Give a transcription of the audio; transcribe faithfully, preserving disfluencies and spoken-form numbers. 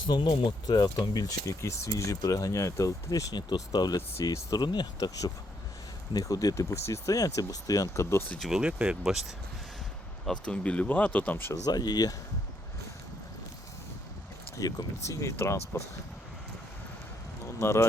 Основному це автомобільчики, які свіжі приганяють електричні, то ставлять з цієї сторони, так щоб не ходити по всій стоянці, бо стоянка досить велика, як бачите. Автомобілів багато, там ще ззаді є. Є комерційний транспорт. Ну, наразі.